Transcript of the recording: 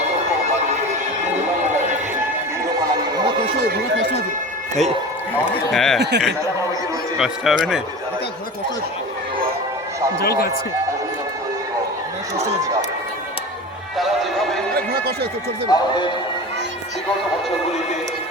এই হ্যাঁ, কষ্ট হবে না। জল খাচ্ছে। ঘোড়া কষ্ট হয়েছে, চলে যাবে। বিগত বছরগুলিতে।